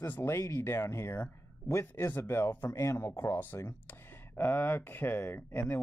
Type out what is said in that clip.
This lady down here with Isabelle from Animal Crossing. Okay, and then